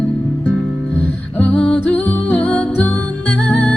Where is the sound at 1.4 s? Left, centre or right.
Centre.